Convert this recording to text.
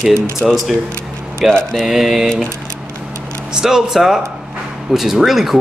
Hidden toaster. Got dang stove top, which is really cool.